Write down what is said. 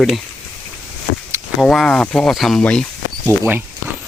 ดูดิ เพราะว่าพ่อทำไว้ปลูกไว้